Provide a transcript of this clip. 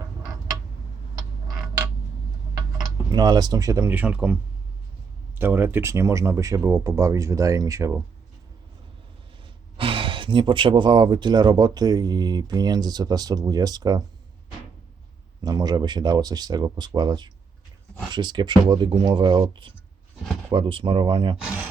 No ale z tą 70 teoretycznie można by się było pobawić, wydaje mi się, bo nie potrzebowałaby tyle roboty i pieniędzy, co ta 120. No może by się dało coś z tego poskładać. Wszystkie przewody gumowe od układu smarowania.